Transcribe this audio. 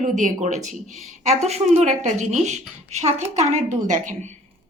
দিয়ে করেছি। এত সুন্দর একটা জিনিস, সাথে কানের দুল দেখেন।